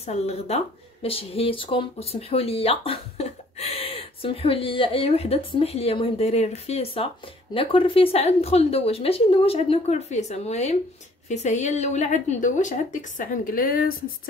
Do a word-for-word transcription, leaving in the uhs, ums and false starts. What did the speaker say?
الغدا ما شهيتكم وسمحوا لي سمحوا لي اي وحده تسمح لي. المهم دايرين رفيسه، ناكل رفيسه عاد ندخل ندوش، ماشي ندوش عاد ناكل رفيسه. المهم رفيسه هي الأولى عاد ندوش، عاد ديك الساعة نجلس.